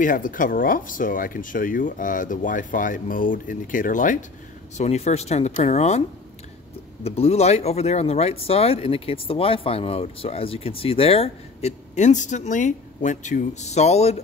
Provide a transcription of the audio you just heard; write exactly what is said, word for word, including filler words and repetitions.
We have the cover off, so I can show you uh, the Wi-Fi mode indicator light. So when you first turn the printer on, the blue light over there on the right side indicates the Wi-Fi mode. So as you can see there, it instantly went to solid.